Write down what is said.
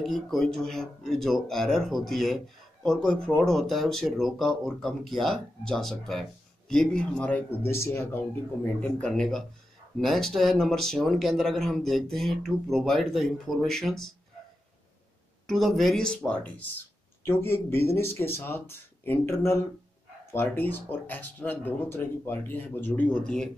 कि कोई जो है जो एरर होती है और कोई फ्रॉड होता है उसे रोका और कम किया जा सकता है। ये भी हमारा एक उद्देश्य है अकाउंटिंग को मेंटेन करने का। नेक्स्ट है नंबर 7 के अंदर अगर हम देखते हैं to provide the information to the various parties, क्योंकि एक बिजनेस के साथ इंटरनल पार्टीज और एक्सटर्नल दोनों तरह की पार्टियां हैं वो जुड़ी होती है।